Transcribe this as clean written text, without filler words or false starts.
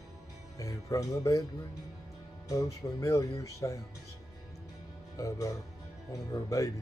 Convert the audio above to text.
And from the bedroom, those familiar sounds of one of our babies.